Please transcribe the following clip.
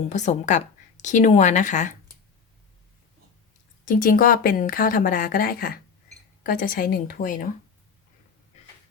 ผสมกับคีนัวนะคะ จริงๆก็เป็นข้าวธรรมดาก็ได้ค่ะ ก็จะใช้1ถ้วยเนาะ